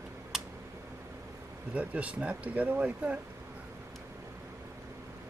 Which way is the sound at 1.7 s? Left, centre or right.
Centre.